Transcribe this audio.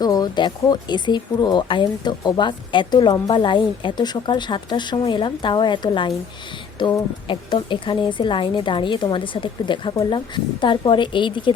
তো দেখো এসেই পুরো I am তো অবাক, এত লম্বা লাইন, এত সকাল 7টার সময় এলাম তাও এত লাইন। তো একদম এখানে এসে লাইনে দাঁড়িয়ে তোমাদের সাথে একটু দেখা করলাম। তারপরে এই দিকে।